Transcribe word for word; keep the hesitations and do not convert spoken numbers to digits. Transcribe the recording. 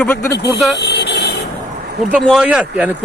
Köpeklerin kurda kurda muayyer. Yani.